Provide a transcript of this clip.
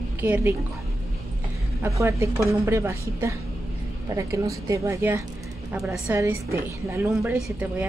Qué rico. Acuérdate con lumbre bajita para que no se te vaya a abrazar la lumbre y se te vaya.